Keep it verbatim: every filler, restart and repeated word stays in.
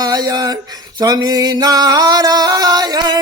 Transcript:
Swaminarayan.